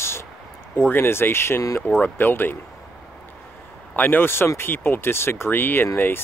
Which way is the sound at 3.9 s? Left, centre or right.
Left.